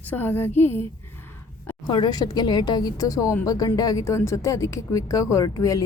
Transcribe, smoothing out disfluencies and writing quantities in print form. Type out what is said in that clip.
So ಹಾಗಾಗಿ ಹೊರಡೋಷ್ಟೊತ್ತಿಗೆ ಲೇಟಾಗಿತ್ತು. So 9 ಗಂಟೆ ಆಗಿತ್ತು ಅನಿಸುತ್ತೆ. ಅದಕ್ಕೆ ಕ್ವಿಕ್ಕಾಗಿ ಹೊರಟ್ವಿ ಅಲ್ಲಿ.